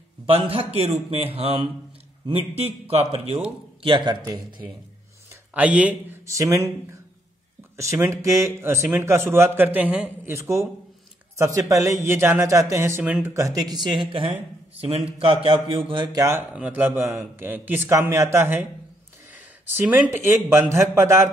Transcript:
बंधक के रूप में हम मिट्टी का प्रयोग किया करते थे। आइए सीमेंट का शुरुआत करते हैं। इसको सबसे पहले ये जानना चाहते हैं सीमेंट कहते किसे है, कहें सीमेंट का क्या उपयोग है, क्या मतलब किस काम में आता है। सीमेंट एक बंधक पदार्थ।